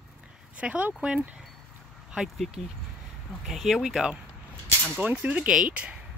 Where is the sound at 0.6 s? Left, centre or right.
Right.